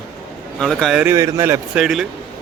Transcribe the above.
നമ്മൾ കയറി വരുന്ന ലെഫ്റ്റ് സൈഡിൽ.